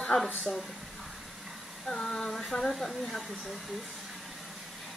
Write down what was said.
How to solve it? My father taught me how to solve this.